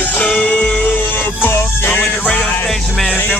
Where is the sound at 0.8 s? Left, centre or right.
Left.